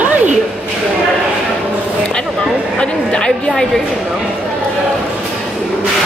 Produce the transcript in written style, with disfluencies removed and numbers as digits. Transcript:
Why? I don't know. I didn't die of dehydration though.